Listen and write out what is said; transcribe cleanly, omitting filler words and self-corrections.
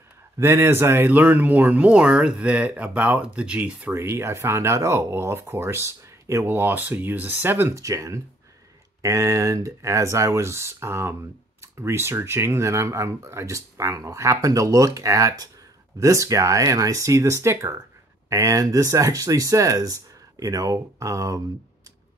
Then as I learned more and more that about the G3, I found out, oh, well, of course, it will also use a 7th gen. And as I was researching, then I just, I don't know, happened to look at this guy and I see the sticker. And this actually says, you know,